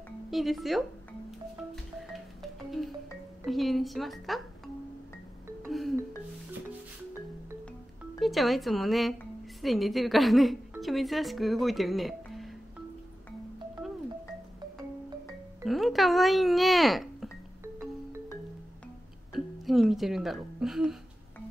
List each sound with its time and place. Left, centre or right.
0.3 s a child's voice: centre
3.4 s a child's voice: centre
5.6 s music: centre
8.2 s a woman's voice: centre
15.6 s a child's voice: centre
19.3 s speech: centre